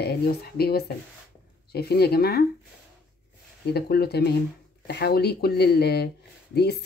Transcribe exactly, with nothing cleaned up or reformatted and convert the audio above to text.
اله وصحبه وسلم. شايفين يا جماعة كده كله تمام. تحاولي كل الدقيق.